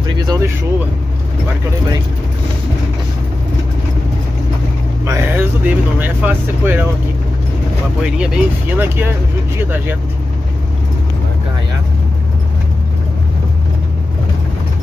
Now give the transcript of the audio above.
Previsão de chuva, agora que eu lembrei. Mas o livre, não é fácil esse poeirão aqui. Uma poeirinha bem fina que é judia da gente. Uma caiada.